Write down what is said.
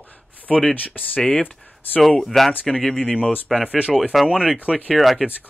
footage saved. So that's going to give you the most beneficial. If I wanted to click here, I could